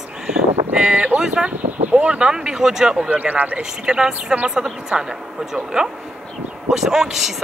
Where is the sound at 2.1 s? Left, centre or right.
Right.